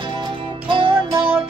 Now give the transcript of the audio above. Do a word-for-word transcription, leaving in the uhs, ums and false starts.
Thona.